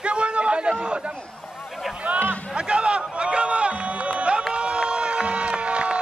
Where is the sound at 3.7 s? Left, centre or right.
Right.